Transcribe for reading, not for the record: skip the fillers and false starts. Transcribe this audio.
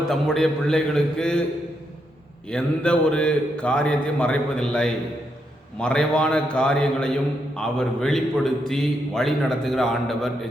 தம்முடைய பிள்ளைகளுக்கு எந்த ஒரு காரியத்தையும் மறைப்பதில்லை. மறைவான காரியங்களையும் அவர் வெளிப்படுத்தி வழி நடத்துகிற ஆண்டவர்.